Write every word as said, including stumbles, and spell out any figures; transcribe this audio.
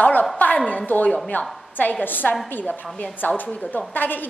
了半年多，有没有？在一个山壁的旁边凿出一个洞，大概一。